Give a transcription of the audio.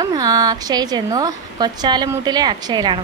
അക്ഷയ ചെന്നു. കൊച്ചാലുംമൂട്ടിലെ അക്ഷയയിലാണ്.